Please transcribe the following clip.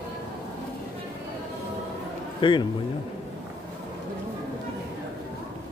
여기는 뭐냐?